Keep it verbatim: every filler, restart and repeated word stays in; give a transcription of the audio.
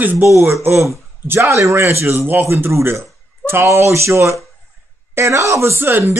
Board of Jolly Ranchers walking through there. Tall, short. And all of a sudden,